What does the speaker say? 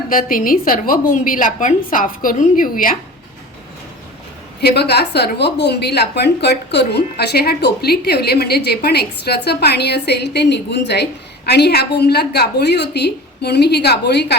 पद्धतीने सर्व बोंबील आपण साफ करून घेऊया. हे बघा, सर्व बोंबील आपण कट करून असे ह्या टोपलीत ठेवले, म्हणजे जे पण एक्स्ट्राचं पाणी असेल ते निघून जाईल. आणि ह्या बोंबलात गाबोळी होती म्हणून मी ही गाबोळी.